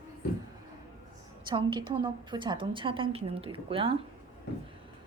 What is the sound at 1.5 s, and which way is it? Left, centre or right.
A woman's voice, centre.